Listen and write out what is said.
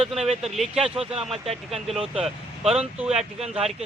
नव्हे तर लेखी आश्वासन आम्हाला त्या ठिकाणी दिलं होतं, परंतु या ठिकाणी झाडके.